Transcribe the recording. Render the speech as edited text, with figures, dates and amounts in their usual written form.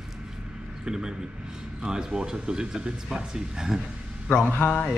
It's going to make me eyes water because it's a bit spicy. ร้องไห้